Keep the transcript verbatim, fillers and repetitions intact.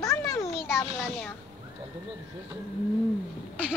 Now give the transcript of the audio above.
Bana mı midem bulanıyor? Kaldırma düşersin.